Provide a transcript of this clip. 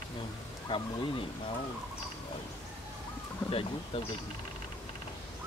ខាមួយនេះមកចេញទៅវិញ។